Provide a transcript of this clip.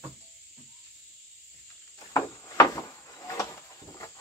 (no speech)